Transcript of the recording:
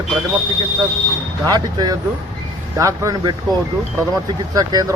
ప్రథమ చికిత్స దాటి చేయొద్దు, డాక్టర్ని పెట్టుకోవద్దు. ప్రథమ చికిత్స కేంద్రం.